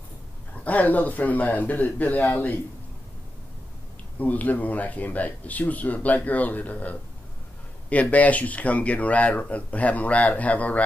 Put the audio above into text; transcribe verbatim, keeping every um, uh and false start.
I had another friend of mine, Billy Billy Ali, who was living when I came back. She was a black girl that uh, Ed Bass used to come get and ride, uh, have him ride, have her ride.